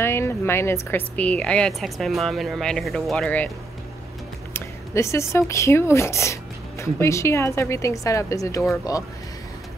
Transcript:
Mine is crispy. I gotta text my mom and remind her to water it. This is so cute. The way she has everything set up is adorable.